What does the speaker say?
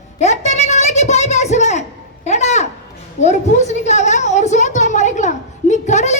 எத்தனை நாளைக்கு போய் பேசுவேன்? ஏடா, ஒரு பூசணிக்காவை ஒரு சோத்துல மறைக்கலாம், நீ கடலை.